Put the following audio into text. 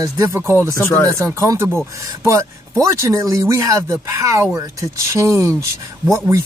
That's difficult or something that's uncomfortable. But fortunately, we have the power to change what we